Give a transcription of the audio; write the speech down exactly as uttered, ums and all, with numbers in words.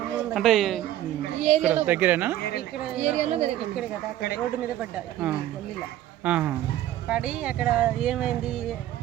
అంటే ఇక్కడ దగ్గరేనా? ఇక్కడ ఇక్కడ కదా, అక్కడ రోడ్డు మీద పడ్డా గల్లీలో. ఆహా. పడి అక్కడ ఏమైంది?